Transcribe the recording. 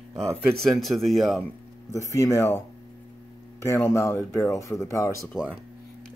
Fits into the female panel mounted barrel for the power supply.